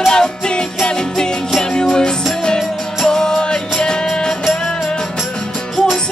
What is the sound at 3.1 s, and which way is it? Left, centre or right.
Music, left.